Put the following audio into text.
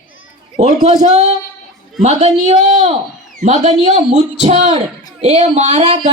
ઓળખો છો? મગનિયો, મગનિયો મુચ્છડ એ મારા.